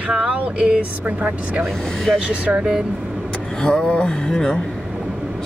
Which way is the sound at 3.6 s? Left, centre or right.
Centre.